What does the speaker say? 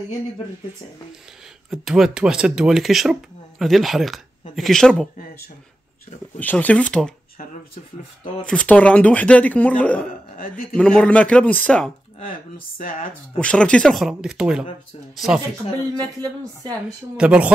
هي اللي بردت عليا. الدواء حتى الدواء اللي كيشرب هذه الحريق اللي كيشربوا. شربتي في الفطور؟ شربته في الفطور. في الفطور راه عنده وحده هذيك مور من مور الماكلة بنص ساعة. بنص ساعة. وشربتي حتى الأخرى ديك الطويلة. صافي. قبل الماكلة بنص ساعة ماشي. دابا.